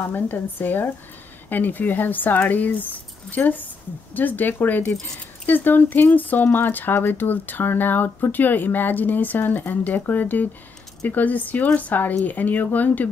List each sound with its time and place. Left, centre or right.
0.1 s speech: left